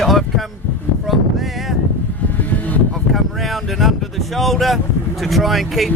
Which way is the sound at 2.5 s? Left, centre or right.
Left.